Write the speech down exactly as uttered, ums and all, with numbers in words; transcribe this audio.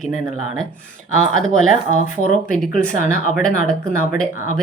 എന്നുള്ളതാണ്. അതുപോലെ four of pentacles ആണ്. അവിടെ നടക്കുന്ന അവിടെ. അവർ.